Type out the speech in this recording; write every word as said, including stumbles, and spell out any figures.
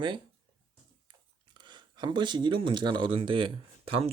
한 번씩 이런 문제가 나오던데 다음.